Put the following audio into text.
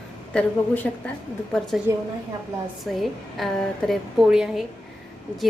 तर बघू शकता, दुपारचं जेवण आहे आपलं असं आहे. तर एक पोळी आहे.